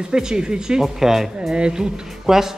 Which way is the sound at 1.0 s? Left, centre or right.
Centre.